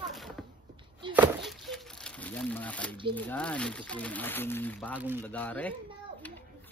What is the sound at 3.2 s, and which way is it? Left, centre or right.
Speech, centre.